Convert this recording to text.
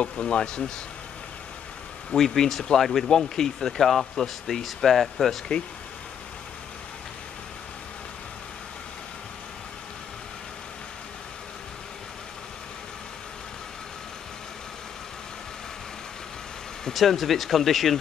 Open licence. We've been supplied with one key for the car plus the spare purse key. In terms of its condition,